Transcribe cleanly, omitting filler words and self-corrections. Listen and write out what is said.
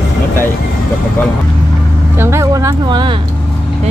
Nó tay gặp một con. Chẳng cái ô lá hoa nè.